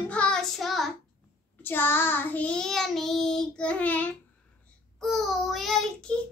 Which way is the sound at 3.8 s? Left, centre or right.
Left.